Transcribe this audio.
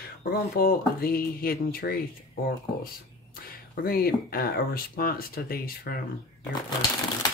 We're going to pull the Hidden Truth Oracles. We're going to get a response to these from your person.